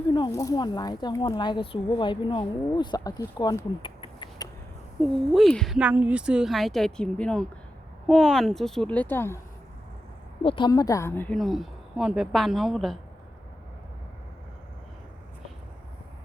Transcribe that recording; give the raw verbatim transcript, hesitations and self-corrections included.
พี่น้องว่าฮ้อนหลายจ้ะฮ้อนหลายก็สู้บ่ไหวพี่น้องอู้ยอาทิตย์ก่อนพุ่น อุ้ยนั่งอยู่ซื่อหายใจถิ่มพี่น้อง ฮ้อนสุดๆเลยจ้ะ บ่ธรรมดาแหมพี่น้องฮ้อนแบบบ้านเฮาเด้อ